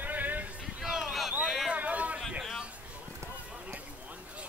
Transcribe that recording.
Yes.